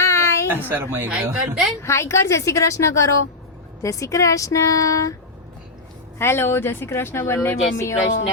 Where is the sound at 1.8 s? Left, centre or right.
Left.